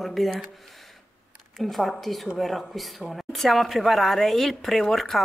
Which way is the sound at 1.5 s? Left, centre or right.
Centre.